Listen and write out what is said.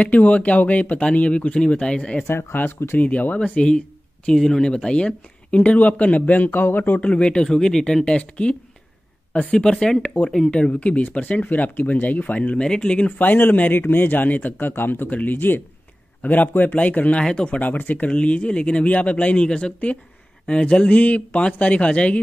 Active होगा क्या होगा ये पता नहीं, अभी कुछ नहीं बताया, ऐसा खास कुछ नहीं दिया हुआ, बस यही चीज़ इन्होंने बताई है। इंटरव्यू आपका 90 अंक का होगा, टोटल वेटेज होगी रिटन टेस्ट की 80% और इंटरव्यू की 20%, फिर आपकी बन जाएगी फाइनल मेरिट। लेकिन फाइनल मेरिट में जाने तक का काम तो कर लीजिए। अगर आपको अप्लाई करना है तो फटाफट से कर लीजिए, लेकिन अभी आप अप्लाई नहीं कर सकते, जल्द ही 5 तारीख आ जाएगी।